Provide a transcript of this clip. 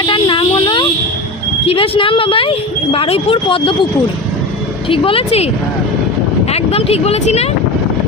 এটার নাম হলো কি বেশ নাম বাবাই? বারুইপুর পদ্মপুকুর। ঠিক বলেছি? একদম ঠিক বলেছি না?